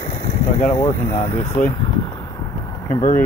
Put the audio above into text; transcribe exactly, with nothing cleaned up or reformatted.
So I got it working, obviously. Converted.